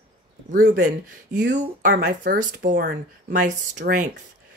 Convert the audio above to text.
Reuben, you are my firstborn, my strength.